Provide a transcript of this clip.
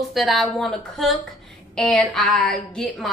That I want to cook, and I get my